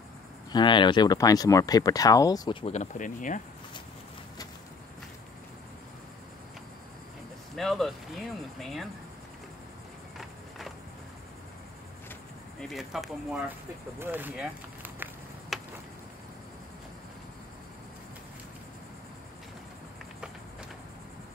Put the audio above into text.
All right, I was able to find some more paper towels, which we're going to put in here. And to smell those fumes, man. Maybe a couple more sticks of wood here.